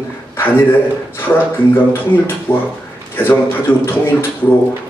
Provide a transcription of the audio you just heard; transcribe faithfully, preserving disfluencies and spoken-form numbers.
단일의 설악 금강 통일특구와 개성 파주 통일특구로.